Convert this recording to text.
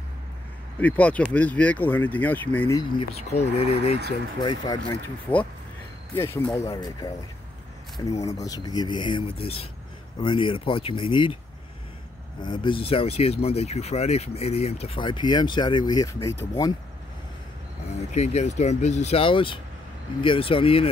Any parts off of this vehicle or anything else you may need, you can give us a call at 888-748-5924. Yes, from Larry Crowley. Any one of us will give you a hand with this or any of the parts you may need. Business hours here is Monday through Friday from 8 a.m. to 5 p.m. Saturday we're here from 8 to 1. Can't get us during business hours, you can get us on the internet.